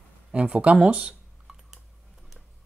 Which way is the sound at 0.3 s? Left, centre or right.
Right.